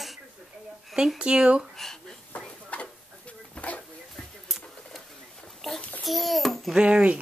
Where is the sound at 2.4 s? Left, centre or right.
Centre.